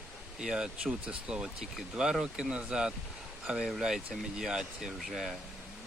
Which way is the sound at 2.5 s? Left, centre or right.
Centre.